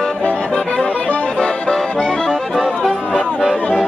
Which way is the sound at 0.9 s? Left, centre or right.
Left.